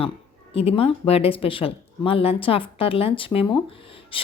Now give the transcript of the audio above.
ఇది మా birthday special. మా lunch, after lunch మేము.